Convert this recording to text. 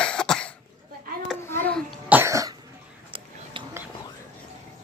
But I don't.